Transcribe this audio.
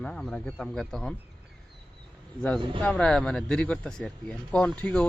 না, আমরা গেতাম গা তখন যার জন্য আমরা মানে দেরি করতেছি আর কি। কখন ঠিক।